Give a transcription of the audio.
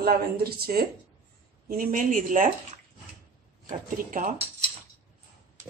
நல்லா வெந்துருச்சு. இனிமேல் இதில் கத்திரிக்காய்,